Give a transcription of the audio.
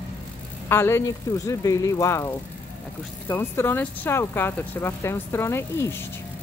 Ale niektórzy byli wow, jak już w tą stronę strzałka, to trzeba w tę stronę iść.